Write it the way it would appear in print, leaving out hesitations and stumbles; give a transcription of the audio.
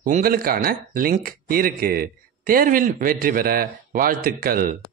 உங்களுக்கான லிங்க் இருக்கு. தேர்வில் வெற்றி பெற வாழ்த்துக்கள்.